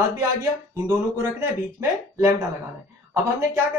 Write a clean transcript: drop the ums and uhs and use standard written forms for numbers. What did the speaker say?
भी आ गया, इन दोनों को रखना है, बीच में लैम्डा लगाना है। अब हमने क्या